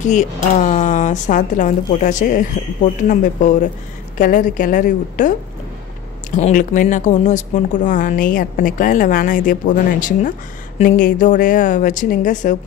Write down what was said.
சாத்தில் வந்து போட்டாச்சு. போட்டு நம்ம இப்போ ஒரு கிளறி கிளறி விட்டு உங்களுக்கு வேணாக்கா இன்னொரு ஸ்பூன் கூட நெய் ஆட் பண்ணிக்கலாம். இல்லை வேணாம் இதே போதும்னு நினச்சிங்கன்னா நீங்கள் இதோடைய வச்சு நீங்கள் சர்வ்.